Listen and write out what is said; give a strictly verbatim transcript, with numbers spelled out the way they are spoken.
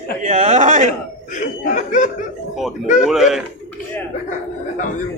เฮ้ย โคตรหมูเลย ทำที่